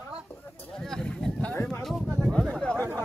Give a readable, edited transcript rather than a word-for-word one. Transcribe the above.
معروف.